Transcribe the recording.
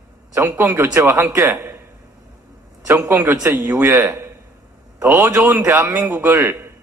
정권 교체와 함께 정권 교체 이후에 더 좋은 대한민국을.